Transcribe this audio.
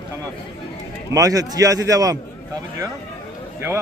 Tamam. Maşallah ticarete devam. Tabii canım. Devam.